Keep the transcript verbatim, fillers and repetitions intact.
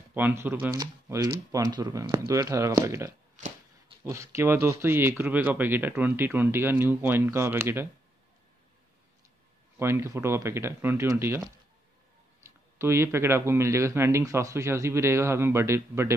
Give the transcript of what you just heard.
पाँच सौ रुपये में, और ये भी पाँच सौ रुपये में, दो हज़ार अठारह का पैकेट है। उसके बाद दोस्तों ये एक रुपये का पैकेट है, ट्वेंटी ट्वेंटी का न्यू कॉइन का पैकेट है, कॉइन के फ़ोटो का पैकेट है ट्वेंटी ट्वेंटी का। तो ये पैकेट आपको मिल जाएगा, इसमें एंडिंग सात सौ छियासी भी रहेगा, साथ में बर्थडे बर्थडे।